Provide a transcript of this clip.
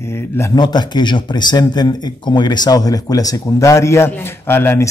Las notas que ellos presenten como egresados de la escuela secundaria, a la